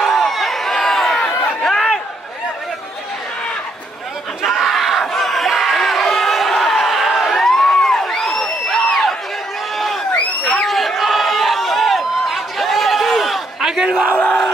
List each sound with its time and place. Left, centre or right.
0.0 s a sound: centre
1.2 s chatter: centre
4.4 s crowd: centre
10.1 s crowd: left
10.5 s a sound: centre
13.6 s battle cry: centre
14.1 s crowd: left